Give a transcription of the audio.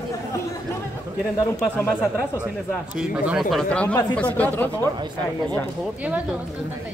¿Quieren dar un paso más atrás o sí les da? Sí, nos damos para atrás, Un pasito atrás, por favor. Ahí está, por favor.